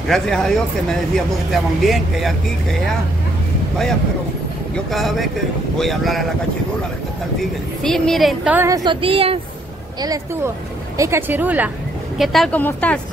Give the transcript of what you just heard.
Gracias a Dios que me decía porque estaban bien, que aquí, que allá. Vaya, pero yo cada vez que voy a hablar a la Cachirula, a ver qué tal sigue. Sí, miren, todos esos días él estuvo. Hey, Cachirula, ¿qué tal? ¿Cómo estás?